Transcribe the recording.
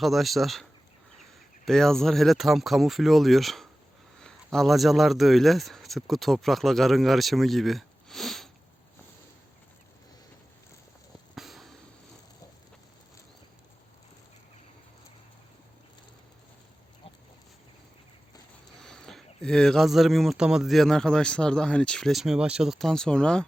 Arkadaşlar, beyazlar hele tam kamufle oluyor. Alacalar da öyle. Tıpkı toprakla karın karışımı gibi. Gazlarım yumurtlamadı diyen arkadaşlar da hani çiftleşmeye başladıktan sonra.